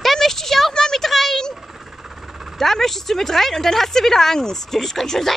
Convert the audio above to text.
Da möchte ich auch mal mit rein. Da möchtest du mit rein und dann hast du wieder Angst. Das kann schon sein.